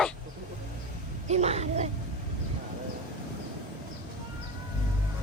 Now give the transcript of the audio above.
มีหมาด้วย